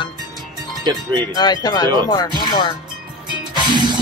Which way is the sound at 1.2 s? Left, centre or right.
Centre.